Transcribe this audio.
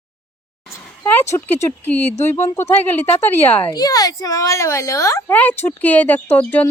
এই ছুটকি চুটকি, দুই বোন কোথায় গেলি? তাড়াতাড়ি আয়। কি হয়েছে মা, বলো বলো। এই ছুটকি, এই দেখ তোর জন্য।